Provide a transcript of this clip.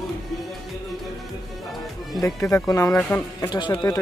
দেখতে থাকুন, আমরা এখন এটার সাথে এটা।